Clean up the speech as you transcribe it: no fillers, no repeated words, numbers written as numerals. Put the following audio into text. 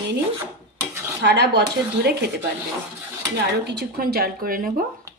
নিন, সারা বছর ধরে খেতে পারবেন। আমি আরও কিছুক্ষণ জাল করে নেব।